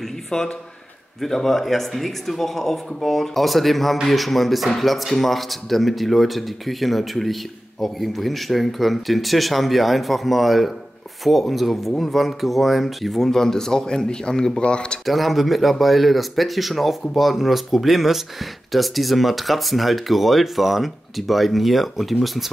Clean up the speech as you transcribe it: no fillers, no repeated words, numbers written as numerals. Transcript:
Geliefert, wird aber erst nächste Woche aufgebaut. Außerdem haben wir hier schon mal ein bisschen Platz gemacht, damit die Leute die Küche natürlich auch irgendwo hinstellen können. Den Tisch haben wir einfach mal vor unsere Wohnwand geräumt. Die Wohnwand ist auch endlich angebracht. Dann haben wir mittlerweile das Bett hier schon aufgebaut. Nur das Problem ist, dass diese Matratzen halt gerollt waren, die beiden hier, und die müssen